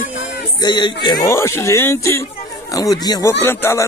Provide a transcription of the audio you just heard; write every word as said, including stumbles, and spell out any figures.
E aí, é rocha, gente. A mudinha, vou plantar lá.